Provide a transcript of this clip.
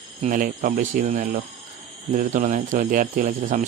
ഇന്നലെ പബ്ലിഷ് ചെയ്തിരുന്നല്ലോ. ഇതിനെ തുടർന്ന് ചില വിദ്യാർത്ഥികളെ ചില സംശയം.